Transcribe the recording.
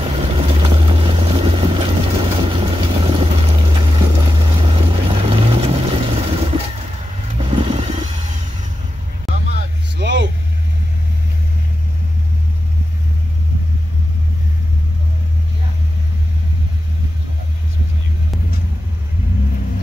Slow.